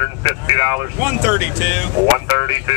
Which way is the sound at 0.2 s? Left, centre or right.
Right.